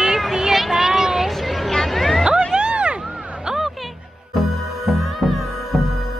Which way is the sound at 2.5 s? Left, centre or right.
Right.